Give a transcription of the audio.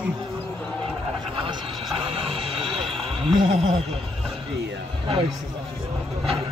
Via.